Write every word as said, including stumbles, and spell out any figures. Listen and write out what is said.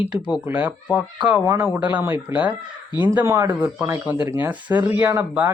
நீட்டு போக்கில் பக்காவான உடல் அமைப்பில் இந்த மாடு விற்பனைக்கு வந்துருங்க. சரியான பேக்.